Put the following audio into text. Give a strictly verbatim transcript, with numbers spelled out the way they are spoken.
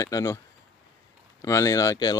Laittanut välillä oikein.